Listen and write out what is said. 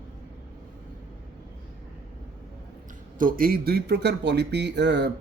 তো এই দুই প্রকার পলিপই।